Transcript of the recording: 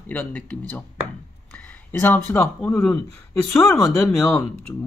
이런 느낌이죠. 이상합시다. 오늘은 수요일만 되면 좀.